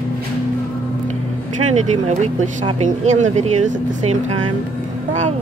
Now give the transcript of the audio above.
I'm trying to do my weekly shopping and the videos at the same time. Probably.